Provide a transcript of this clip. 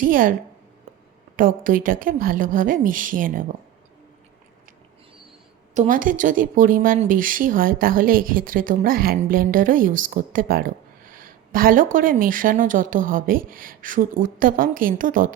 আর টক দইটাকে ভালোভাবে মিশিয়ে নেব। তোমাদের যদি পরিমাণ বেশি হয় তাহলে এক্ষেত্রে তোমরা হ্যান্ড ব্লেন্ডারও ইউজ করতে পারো। ভালো করে মেশানো যত হবে উত্তাপাম কিন্তু তত।